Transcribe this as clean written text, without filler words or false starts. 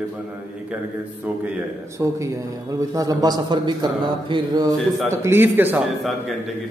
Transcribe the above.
ये कह के सो के ही आया। सो के ही आए हैं, मतलब इतना लंबा सफर भी करना, फिर उस तकलीफ के साथ। 6-7 घंटे की।